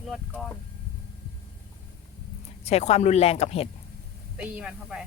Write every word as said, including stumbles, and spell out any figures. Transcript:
ลวดก้อน ใช้ความรุนแรงกับเห็ด ตีมันเข้าไป